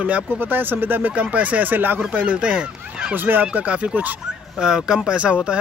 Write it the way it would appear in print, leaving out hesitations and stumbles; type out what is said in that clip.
में। आपको पता है संविदा में कम पैसे, ऐसे लाख रुपए मिलते हैं, उसमें आपका काफ़ी कुछ कम पैसा होता है।